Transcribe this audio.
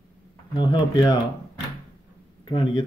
I'll help you out. I'm trying to get